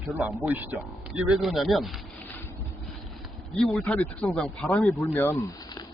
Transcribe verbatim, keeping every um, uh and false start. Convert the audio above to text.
별로 안 보이시죠? 이게 왜 그러냐면 이 울타리 특성상 바람이 불면